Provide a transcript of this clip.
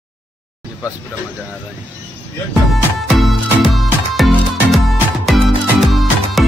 ये पास पूरा मजा आ रहा है।